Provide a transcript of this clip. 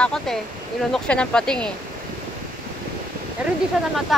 Takot eh. Nilunok siya ng pating eh. Pero hindi siya namatay.